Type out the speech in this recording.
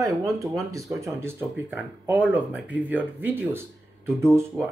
A one-to-one discussion on this topic and all of my previous videos to those who are.